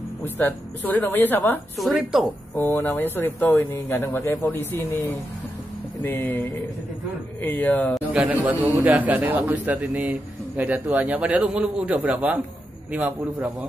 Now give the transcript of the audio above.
Ustadz Surip namanya siapa? Suripto. Oh, namanya Suripto ini ganteng banget kayak polisi ini. Ini iya, ganteng banget udah ganteng Pak Ustadz ini, nggak ada tuanya. Padahal umur udah berapa? 50 berapa?